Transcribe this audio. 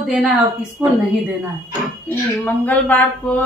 देना है और किसको नहीं देना है? मंगलवार को।